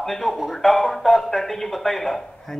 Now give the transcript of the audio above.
आपने जो उल्टा पुल्टा स्ट्रेटेजी बताई ना। हाँ।